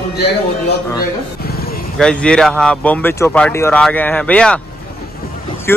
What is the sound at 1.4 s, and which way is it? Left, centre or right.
Vehicle, left.